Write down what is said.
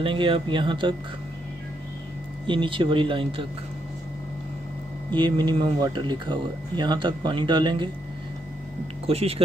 डालेंगे आप यहाँ तक, ये नीचे वाली लाइन तक, ये मिनिमम वाटर लिखा हुआ है, यहाँ तक पानी डालेंगे। कोशिश।